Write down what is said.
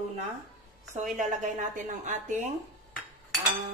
Na. So, ilalagay natin ang ating